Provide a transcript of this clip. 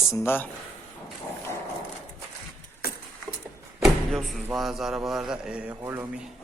Aslında biliyorsunuz bazı arabalarda Follow Me.